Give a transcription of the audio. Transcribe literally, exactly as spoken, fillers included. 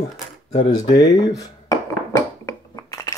That is Dave.